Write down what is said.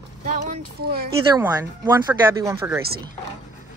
That one's for... Either one. One for Gabby, one for Gracie.